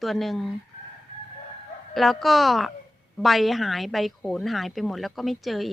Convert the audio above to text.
ตัวหนึ่ง แล้วก็ ใบหายใบโขนหายไปหมดแล้วก็ไม่เจออีก